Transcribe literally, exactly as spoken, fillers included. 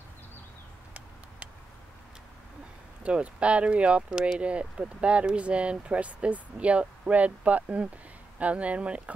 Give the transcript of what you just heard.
So it's battery operated. Put the batteries in, press this yellow, red button, and then when it